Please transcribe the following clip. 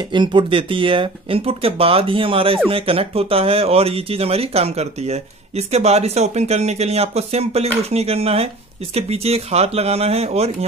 Input देती है। Input के बाद ही हमारा इसमें कनेक्ट होता है और ये चीज हमारी काम करती है। इसके बाद इसे ओपन करने के लिए आपको सिंपली कुछ नहीं करना है, इसके पीछे एक हाथ लगाना है और।